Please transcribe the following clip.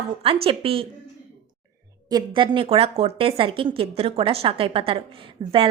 అని చెప్పి ఇద్దరిని కూడా కొట్టేసరికి ఇంకిద్దరు కూడా షాక్ అయిపోతారు.